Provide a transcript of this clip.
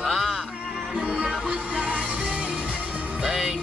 Thank.